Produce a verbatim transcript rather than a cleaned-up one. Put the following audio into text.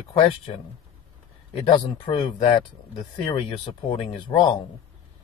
Question. It doesn't prove that the theory you're supporting is wrong.